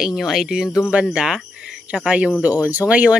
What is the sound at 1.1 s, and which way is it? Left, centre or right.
Cricket, centre.